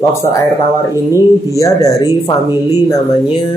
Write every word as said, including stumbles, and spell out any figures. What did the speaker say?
Lobster air tawar ini dia dari famili namanya.